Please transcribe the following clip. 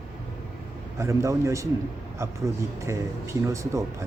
아름다운 여신 아프로디테 비너스도.